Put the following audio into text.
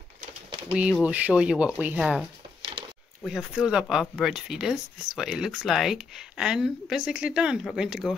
We will show you what we have. We have filled up our bird feeders. This is what it looks like, and basically done. We're going to go.